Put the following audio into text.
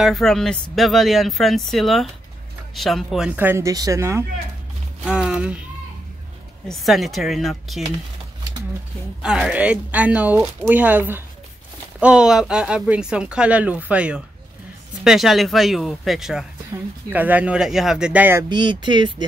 Are from Miss Beverly and Francilla, shampoo and conditioner, sanitary napkin. Okay. All right. I know we have. Oh, I bring some callaloo for you, especially for you, Petra, because I know that you have the diabetes, the